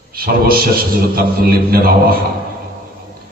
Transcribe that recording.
সর্বশেষ হযরত আব্দুল্লাহ ইবনে রাওয়াহা।